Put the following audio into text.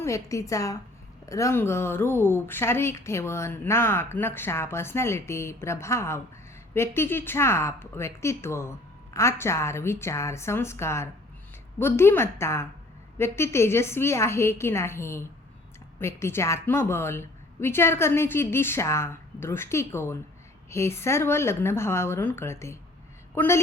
व्यक्तीचा रंग, रूप, शारीरिक ठेवण, नाक, नक्षा, पर्सनॅलिटी, प्रभाव, व्यक्तीची छाप, व्यक्तित्व, आचार, विचार, संस्कार, बुद्धिमत्ता, व्यक्ती तेजस्वी आहे की नाही, व्यक्तीचे आत्मबल, विचार करण्याची दिशा, दृष्टिकोन हे सर्व लग्नभावावरून कळते. कुंडली.